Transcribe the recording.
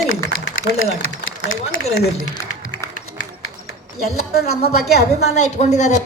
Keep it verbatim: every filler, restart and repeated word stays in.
ಏನಿಲ್ಲ, ಒಳ್ಳೆಯದಾಗಲಿ, ದೈವಾನುಗ್ರಹ ಇರಲಿ. ಎಲ್ಲರೂ ನಮ್ಮ ಬಗ್ಗೆ ಅಭಿಮಾನ ಇಟ್ಕೊಂಡಿದ್ದಾರೆ.